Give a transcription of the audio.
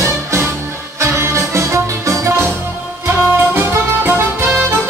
(no speech)